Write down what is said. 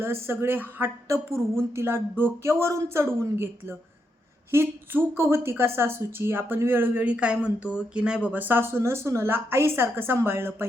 सगळे हट्ट पुरवून तिला डोक्यावरून चढवून घेतलं. ही चूक होती का सासूची? आपण वेळोवेळी काय म्हणतो की नाही बाबा, सासूनं सुनाला आईसारखं सांभाळलं पाहिजे.